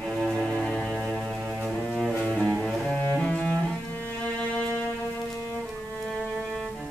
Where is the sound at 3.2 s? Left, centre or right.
Centre.